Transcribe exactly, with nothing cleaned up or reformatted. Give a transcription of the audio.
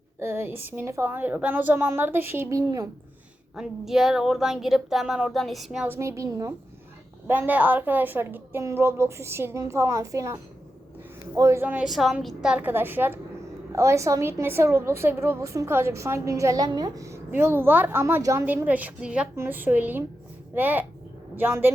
E, ismini falan veriyor. Ben o zamanlarda şey bilmiyorum. Hani diğer oradan girip de hemen oradan ismi yazmayı bilmiyorum. Ben de arkadaşlar gittim, Roblox'u sildim falan filan. O yüzden o hesabım gitti arkadaşlar. O hesabım gitmese Roblox'a bir Roblox'um kalacak. Şu an güncellenmiyor. Bir yolu var ama Can Demir açıklayacak, bunu söyleyeyim. Ve Can Demir.